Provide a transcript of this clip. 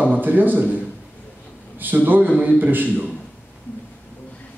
Отрезали, сюда мы и пришьем.